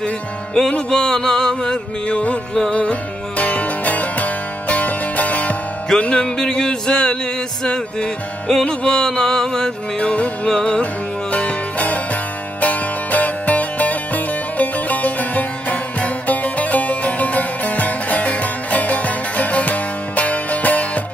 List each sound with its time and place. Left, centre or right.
0.6 s music: centre
2.7 s music: left
5.9 s a sound: left
7.6 s music: left
9.9 s music: left
11.3 s music: left